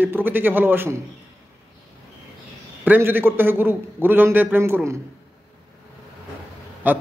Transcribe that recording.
প্রকৃতিকে ভালোবাসুন। প্রেম যদি করতে হয় গুরুজনদের প্রেম করুন। আর